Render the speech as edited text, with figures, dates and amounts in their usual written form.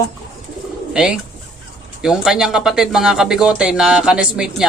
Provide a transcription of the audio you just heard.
Okay? Yung kanyang kapatid mga kabigote na kanesmate niya.